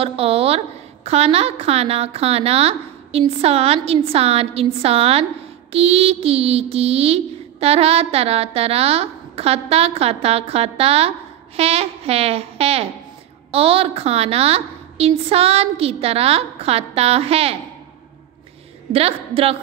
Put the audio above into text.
और खाना खाना खाना, इंसान इंसान इंसान, की की की, तरह तरह तरह, खाता खाता खाता, है है है, और खाना इंसान की तरह खाता है। दरख्त दरख्त।